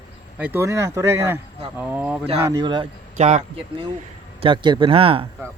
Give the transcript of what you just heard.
ไอตัวนี้นะ ตัวแรกนี่นะ ครับ อ๋อ เป็น 5 นิ้วแล้ว จาก 7 นิ้ว จาก7เป็น5 ครับ